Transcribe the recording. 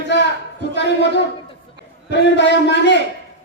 तुतारीमधून Pravin Bhaya Mane.